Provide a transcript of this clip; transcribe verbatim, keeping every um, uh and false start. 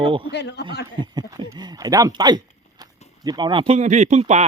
ไอ้ดำไป หยิบเอาน้ำผึ้งนะพี่ผึ้งป่า